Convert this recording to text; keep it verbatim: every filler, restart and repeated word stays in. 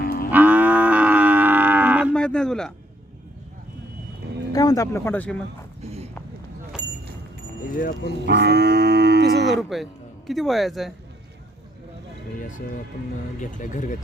किंमत माहीत नाही तुला? काय म्हणता आपल्या खोंडाची किंमत? हे आपण तीस हजार रुपये. किती वयाचं आहे? हे असं आपण घेतलंय घरगुती.